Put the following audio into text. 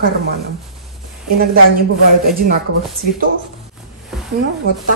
карманам. Иногда они бывают одинаковых цветов, но вот так.